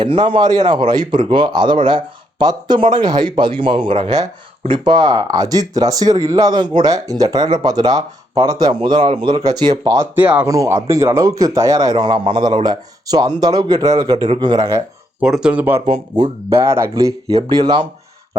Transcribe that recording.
என்ன மாதிரியான ஒரு ஹைப் இருக்கோ அதை விட 10 மடங்கு ஹைப் அதிகமாகுங்கிறாங்க. குறிப்பாக அஜித் ரசிகர் இல்லாதவங்க கூட இந்த ட்ரெய்லரை பார்த்துட்டா படத்தை முதல் நாள் முதல் காட்சியை பார்த்தே ஆகணும் அப்படிங்கிற அளவுக்கு தயாராகிடுவாங்களாம் மனதளவில். ஸோ அந்த அளவுக்கு ட்ரெய்லர் கட்டு இருக்குங்கிறாங்க. பொறுத்திருந்து பார்ப்போம். Good bad ugly எப்படியெல்லாம்.